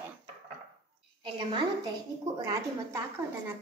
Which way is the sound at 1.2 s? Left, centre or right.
Right.